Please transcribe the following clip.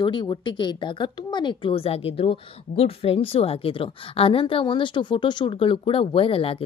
ಜೋಡಿ ಒಟ್ಟಿಗೆ ಇದ್ದಾಗ ತುಂಬಾನೇ ಕ್ಲೋಸ್ ಆಗಿದ್ರು, ಗುಡ್ ಫ್ರೆಂಡ್ಸು ಆಗಿದ್ರು. ಆನಂತರ ಒಂದಷ್ಟು ಫೋಟೋಶೂಟ್ಗಳು ಕೂಡ ವೈರಲ್ ಆಗಿತ್ತು.